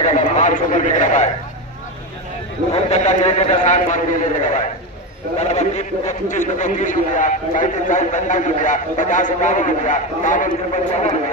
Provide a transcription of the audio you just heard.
5 रुपये बिक रहा है। 2 टका के साथ मान लीजिएगा भाई। 25 रुपये, 30 रुपया, 35, 40, 50 रुपया, 50, 51 रुपया, 52, 53, 54।